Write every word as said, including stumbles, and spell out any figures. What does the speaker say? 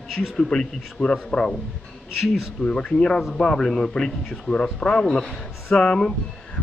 Чистую политическую расправу. Чистую, вообще неразбавленную политическую расправу над самым